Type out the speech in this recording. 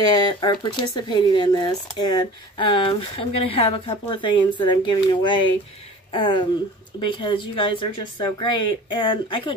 That are participating in this, and I'm going to have a couple of things that I'm giving away because you guys are just so great, and I couldn't.